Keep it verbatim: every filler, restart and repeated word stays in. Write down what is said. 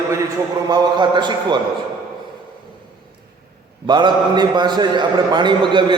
પછી છોકરો માવા ખાતા શીખવાનો છે. બાળકની પાસે જ આપણે પાણી મગાવીએ.